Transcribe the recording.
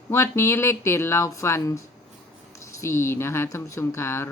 งวดนี้เลขเด่นเราฟัน 4 นะคะท่านผู้ชมคะ